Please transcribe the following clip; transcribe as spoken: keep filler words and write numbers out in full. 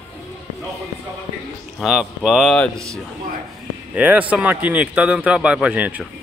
Não, foi buscar a bateria. Rapaz do céu. Essa maquininha aqui tá dando trabalho pra gente, ó.